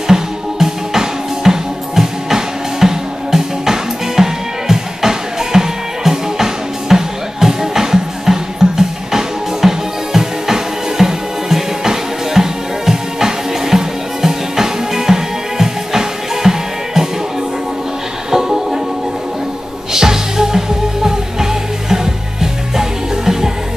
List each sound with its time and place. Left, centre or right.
0.1 s music: centre
18.3 s music: centre
19.9 s music: centre